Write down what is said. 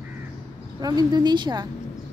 From Indonesia.